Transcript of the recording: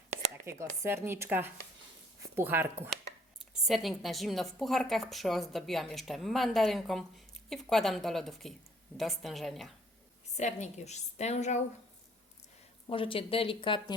Z takiego serniczka w pucharku. Sernik na zimno w pucharkach przyozdobiłam jeszcze mandarynką i wkładam do lodówki do stężenia. Sernik już stężał. Możecie delikatnie